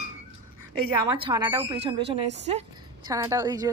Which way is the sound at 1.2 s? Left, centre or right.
Centre.